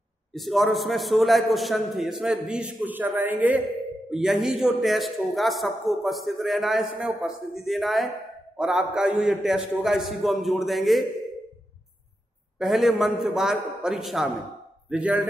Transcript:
इस और उसमें 16 क्वेश्चन थे, इसमें 20 क्वेश्चन रहेंगे। यही जो टेस्ट होगा सबको उपस्थित रहना है, इसमें उपस्थिति देना है और आपका जो ये टेस्ट होगा इसी को हम जोड़ देंगे पहले मंथ बाद परीक्षा में रिजल्ट।